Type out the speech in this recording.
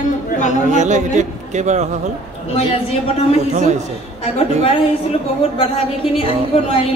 মানুহৰ। ইয়ালৈ এতিয়া কেইবাৰ অহা হ'ল? মই আজিয়ে প্ৰথম আহিছোঁ। আহিছে। আগত দুবাৰ আহিছিলোঁ, বহুত বাধা বিঘিনি, আহিব নোৱাৰিলোঁ।